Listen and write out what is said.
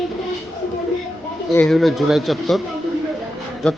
এই হলো জুলাই চত্বর।